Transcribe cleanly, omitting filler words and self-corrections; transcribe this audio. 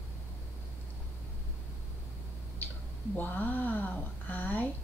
Wow, I